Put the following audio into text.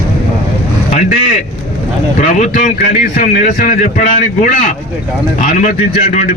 అంటే ప్రభుత్వం కనీసం నిరసన చెప్పడానికి కూడా అనుమతించేటువంటి.